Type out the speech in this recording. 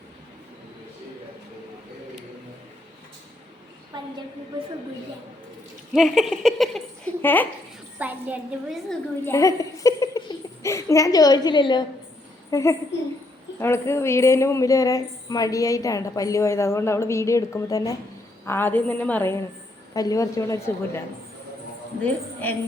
പല്ലടിച്ചപ്പോ സുഖമില്ല. ഏ? പല്ലടിച്ചപ്പോ സുഖമില്ല. ഞാൻ ചോദിച്ചില്ലല്ലോ. അവൾക്ക് വീഡിയോന്റെ മുമ്പിൽ വരാൻ മടിയായിട്ടാണ് കേട്ടോ പല്ല് പോയത്. അതുകൊണ്ട് അവൾ വീഡിയോ എടുക്കുമ്പോൾ തന്നെ ആദ്യം തന്നെ പറയണം, പല്ല് പറിച്ചുകൊണ്ട് ഒരു സുഖമില്ലാന്ന്. ഇത്.